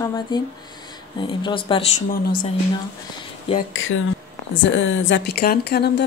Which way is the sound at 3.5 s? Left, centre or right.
Left.